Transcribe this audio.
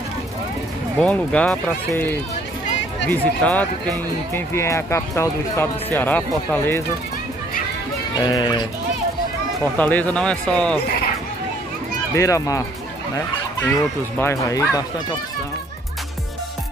Bom lugar para ser visitado. Quem vier à capital do estado do Ceará, Fortaleza. Fortaleza não é só beira-mar, né? Tem outros bairros aí, bastante opção.